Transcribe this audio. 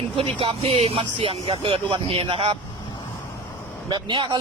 พฤติกรรมที่มันเสี่ยงจะเกิดอุบัติเหตุนะครับ แบบนี้เขา